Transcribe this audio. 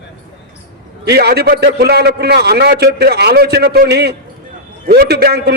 ఈ ఆధిపత్య కులాలకున్న ఆలోచనతోని ఓటు బ్యాంకు.